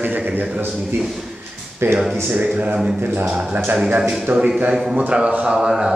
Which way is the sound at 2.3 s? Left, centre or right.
Right.